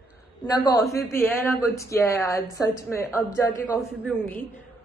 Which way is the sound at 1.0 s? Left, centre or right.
Centre.